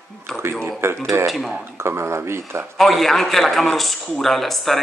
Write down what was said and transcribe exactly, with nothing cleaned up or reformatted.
Proprio Quindi per te in tutti i modi. Come una vita. Poi anche la camera oscura, stare